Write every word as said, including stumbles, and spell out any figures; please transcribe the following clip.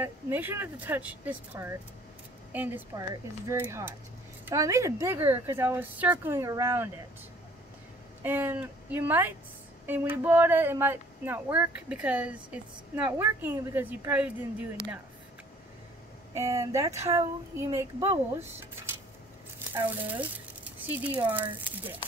Make sure not to touch this part and this part. It's very hot. Now I made it bigger because I was circling around it. And you might, and when you blow it, it might not work because it's not working because you probably didn't do enough. And that's how you make bubbles out of C D R discs.